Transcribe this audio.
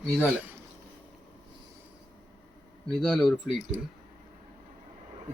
நிதால ஒரு ஃப்ளீட்டு.